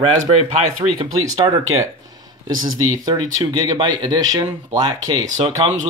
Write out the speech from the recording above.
Raspberry Pi 3 Complete Starter Kit. This is the 32 gigabyte edition, black case. So it comes